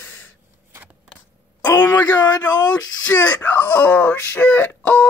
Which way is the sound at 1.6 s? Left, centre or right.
Left.